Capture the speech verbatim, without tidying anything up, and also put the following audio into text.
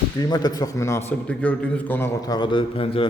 Qiymət də çox münasibdir. Gördüyünüz qonaq otağıdır, pəncərəsi.